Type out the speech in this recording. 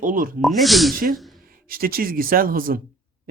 Olur. Ne değişir? İşte çizgisel hızın.